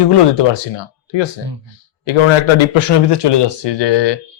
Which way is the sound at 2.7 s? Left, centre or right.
Left.